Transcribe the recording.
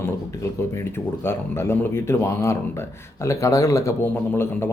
നമ്മൾ കുട്ടികൾക്ക് മേടിച്ച് കൊടുക്കാറുണ്ട്, അല്ല നമ്മൾ വീട്ടിൽ വാങ്ങാറുണ്ട്, അല്ല കടകളിലൊക്കെ പോകുമ്പോൾ നമ്മൾ.